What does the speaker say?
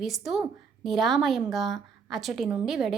దీవిస్తూ నిరామయంగా అచ్చటి నుండి.